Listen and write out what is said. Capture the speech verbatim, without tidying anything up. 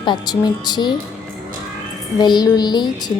పచ్చిమిర్చి, వెల్లుల్లి.